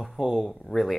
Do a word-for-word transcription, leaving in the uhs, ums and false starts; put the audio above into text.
really.